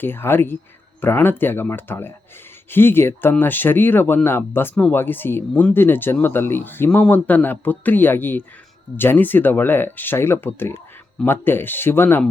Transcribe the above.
ಹಾರಿ ಪ್ರಾಣತ್ಯಾಗ ಮಾಡ್ತಾಳೆ. ಹೀಗೆ ತನ್ನ ಶರೀರವನ್ನು ಭಸ್ಮವಾಗಿಸಿ ಮುಂದಿನ ಜನ್ಮದಲ್ಲಿ ಹಿಮವಂತನ ಪುತ್ರಿಯಾಗಿ ಜನಿಸಿದವಳೇ ಶೈಲಪುತ್ರಿ. ಮತ್ತೆ ಶಿವನ.